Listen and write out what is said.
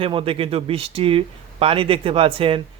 মধ্যে কিন্তু বৃষ্টির পানি দেখতে পাচ্ছেন।